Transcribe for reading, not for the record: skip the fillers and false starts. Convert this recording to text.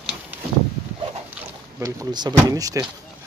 بالکل څه پکې نشته.